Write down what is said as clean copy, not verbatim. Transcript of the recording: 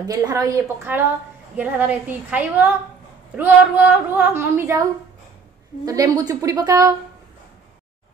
ଗେହ୍ଲାର ଇଏ ପଖାଳ, ଗେହ୍ଲା ତାର ଏତିକି ଖାଇବ। ରୁହ ରୁହ ରୁହ, ମମି ଯାଉ। ତ ଲେମ୍ବୁ ଚୁପୁଡ଼ି ପକାଅ।